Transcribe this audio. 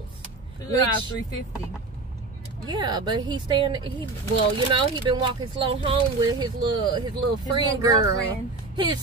Which 350. Yeah, but he staying. He, well, you know, he been walking slow home with his little friend girl. His.